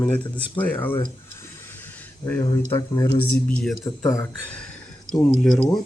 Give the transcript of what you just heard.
Замінити дисплей, але ви його і так не розіб'єте. Так, тумблер от.